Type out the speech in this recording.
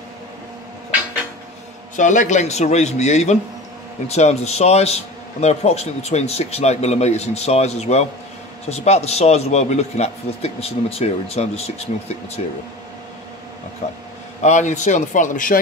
So our leg lengths are reasonably even in terms of size, and they're approximately between 6 and 8 millimeters in size as well. So it's about the size of the weld we're looking at for the thickness of the material in terms of 6 mil thick material. Okay. And you can see on the front of the machine,